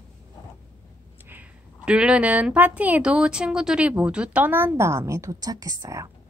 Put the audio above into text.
룰루는 파티에도 친구들이 모두 떠난 다음에 도착했어요.